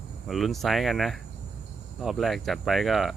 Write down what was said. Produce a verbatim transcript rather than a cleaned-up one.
มาลุ้นไซส์กันนะ รอบแรกจัดไปก็